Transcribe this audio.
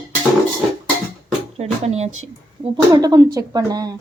Ready பண்ணியாச்சு. உப்பு மட்டும் கொஞ்சம் செக் பண்ணேன்.